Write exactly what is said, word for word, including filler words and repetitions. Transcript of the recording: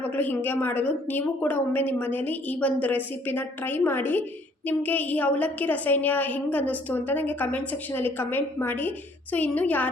ಯಾವಾಗಲೂ ಹೀಗೆ ಮಾಡೋದು. ನೀವು ಕೂಡ ಒಮ್ಮೆ ನಿಮ್ಮ ಮನೇಲಿ ಈ ಒಂದು ರೆಸಿಪಿನ ಟ್ರೈ ಮಾಡಿ. ನಿಮಗೆ ಈ ಅವಲಕ್ಕಿ ರಸಾಯನ ಹೆಂಗೆ ಅನ್ನಿಸ್ತು ಅಂತ ನನಗೆ ಕಮೆಂಟ್ ಸೆಕ್ಷನಲ್ಲಿ ಕಮೆಂಟ್ ಮಾಡಿ. ಸೊ ಇನ್ನೂ ಯಾರು.